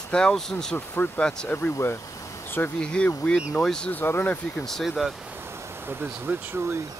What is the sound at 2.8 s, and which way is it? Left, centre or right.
Speech, centre.